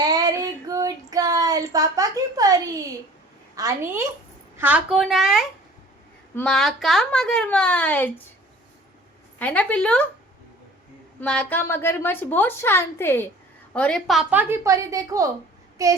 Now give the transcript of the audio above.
Very good girl, पापा की परी. आणि हा कोण आहे? माँ का मगरमच्छ है ना पिल्लू? माँ का मगरमच्छ बहुत शांत है और ये पापा की परी देखो.